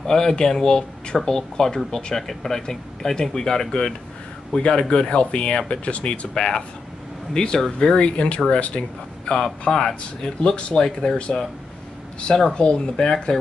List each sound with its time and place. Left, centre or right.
0.0 s speech: centre
2.1 s speech: centre; by 6.1 s left
6.3 s speech: centre
9.3 s speech: centre
12.5 s speech: left